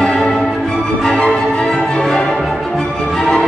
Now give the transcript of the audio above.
(no speech)